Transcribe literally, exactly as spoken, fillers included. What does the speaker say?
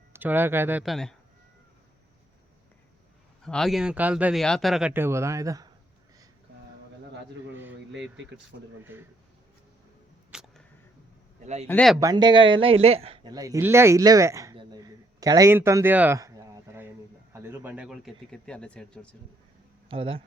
ಚೋಳ ಕಾಯ್ತಾ ತಾನೆ. ಆಗಿನ ಕಾಲದಲ್ಲಿ ಯಾವ ಥರ ಕಟ್ಟಿರ್ಬೋದಾ ಇದು? ಅವಾಗೆಲ್ಲ ರಾಜರುಗಳು ಇಲ್ಲೇ ಇದ್ದು ಕಟ್ಟಿಸ್ಕೊಂಡಿರುವಂಥದ್ದು ಇದು. ಎಲ್ಲ ಇಲ್ಲಿ. ಅಂದರೆ ಬಂಡೆಗಳೆಲ್ಲ ಇಲ್ಲೇ? ಎಲ್ಲ ಇಲ್ಲಿ. ಇಲ್ಲೇ ಇಲ್ಲವೇ? ಇಲ್ಲೆಲ್ಲ ಇಲ್ಲಿ. ಕೆಳಗಿನ ತಂದು. ಆ ಥರ ಏನೂ ಇಲ್ಲ. ಅಲ್ಲಿರೋ ಬಂಡೆಗಳು ಕೆತ್ತಿ ಕೆತ್ತಿ ಅಲ್ಲೇ ಸೈಡ್ ಜೋಡಿಸಿರೋದು. ಹೌದಾ?